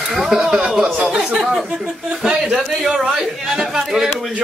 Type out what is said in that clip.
Oh. What's all this about? Hey, Debbie, you alright? Yeah, not bad. You want to come and